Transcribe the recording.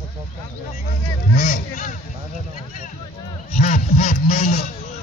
Yo'q. Xo'p, xo'p, mayli.